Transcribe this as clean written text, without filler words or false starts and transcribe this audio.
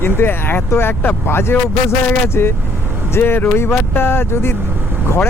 কিন্তু এত একটা বাজে অভ্যেস হয়ে গেছে যে রবিবারটা যদি ঘরে